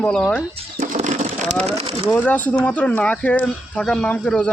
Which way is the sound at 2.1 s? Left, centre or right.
Centre.